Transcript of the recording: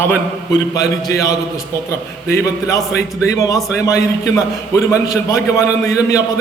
അവൻ ഒരു പരിചയാകുന്നു. സ്തോത്രം. ദൈവത്തിൽ ആശ്രയിച്ച് ദൈവം ആശ്രയമായിരിക്കുന്ന ഒരു മനുഷ്യൻ ഭാഗ്യവാനെന്ന് യിരെമ്യാ.